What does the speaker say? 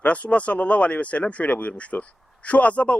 Resulullah sallallahu aleyhi ve sellem şöyle buyurmuştur. Şu azaba